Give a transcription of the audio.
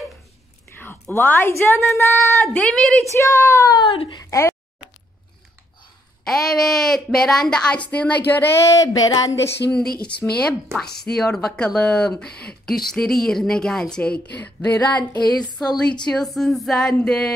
Vay canına, Demir içiyor. Evet. Evet, Beren de açtığına göre Beren de şimdi içmeye başlıyor bakalım. Güçleri yerine gelecek. Beren, Elsalı içiyorsun sen de.